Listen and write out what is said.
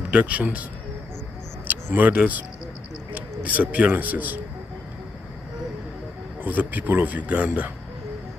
Abductions, murders, disappearances of the people of Uganda.